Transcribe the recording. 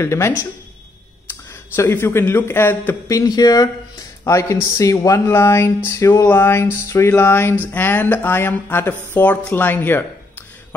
Dimension. So if you can look at the pin here, I can see one line, two lines, three lines, and I am at a fourth line here.